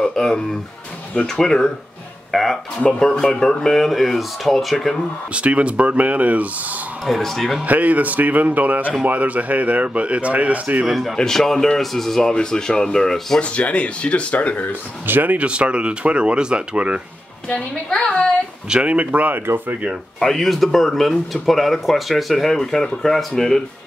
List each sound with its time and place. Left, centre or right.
0.0 s a sound: centre
1.2 s speech: centre
5.3 s speech: right
7.1 s speech: centre
7.6 s speech: right
11.1 s speech: centre
13.4 s speech: left
15.0 s speech: right
15.3 s speech: right
17.8 s speech: centre
18.7 s speech: right
20.2 s speech: centre